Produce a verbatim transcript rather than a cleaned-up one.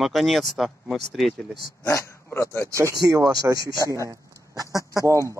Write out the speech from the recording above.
Наконец-то мы встретились. Братанчик. Какие ваши ощущения? Бомба.